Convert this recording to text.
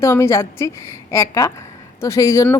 তো আমি যাচ্ছি একা, তো সেই জন্য।